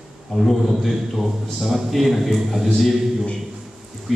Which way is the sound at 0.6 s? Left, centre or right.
Centre.